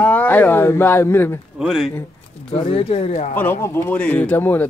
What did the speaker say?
Aiwa, mira mira. Ore. Bareta ere. Pana ungambomone. Tamuona.